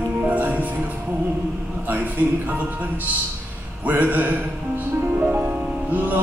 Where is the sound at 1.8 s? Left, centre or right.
Right.